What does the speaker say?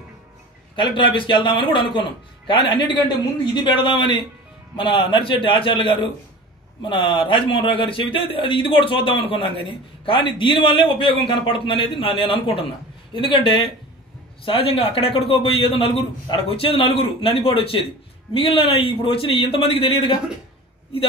Collector ఆఫీస్కి వెళ్దామని కూడా అనుకున్నాం. కానీ అన్నిటికంటే ముందు ఇది పెడదామని మన నరిశెట్టి ఆచార్యులు గారు, మన రాజమోహన్ రావు గారు చెబితే అది ఇది కూడా చూద్దాం అనుకున్నాం. కానీ దీనివల్లే ఉపయోగం కనపడుతుంది అనేది నేను అనుకుంటున్నా. ఎందుకంటే సహజంగా అక్కడెక్కడికో పోయి ఏదో నలుగురు అక్కడికి వచ్చేది, నలుగురు నందిపాడు వచ్చేది, మిగిలిన ఇప్పుడు వచ్చిన ఇంతమందికి తెలియదుగా. ఇది.